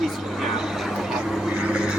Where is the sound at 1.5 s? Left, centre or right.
Centre.